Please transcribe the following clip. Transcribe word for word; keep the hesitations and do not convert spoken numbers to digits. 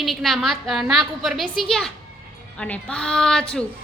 સૈનિકના નાક ઉપર બેસી ગયા અને પાછું.